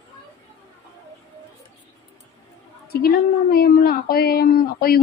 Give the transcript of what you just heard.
Sige lang, mamaya mo lang. Ako yung